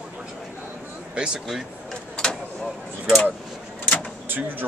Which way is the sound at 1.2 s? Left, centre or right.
Right.